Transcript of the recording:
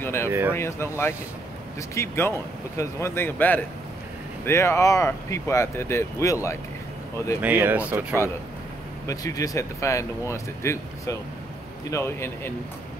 Gonna have friends don't like it. Just keep going, because one thing about it, there are people out there that will like it or that will want your product. But you just have to find the ones that do. So, you know, and